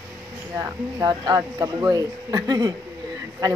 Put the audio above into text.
Yeah, shout out Kabugoy.